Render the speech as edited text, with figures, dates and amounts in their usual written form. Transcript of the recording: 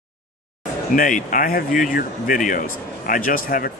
Nate, I have viewed your videos. I just have a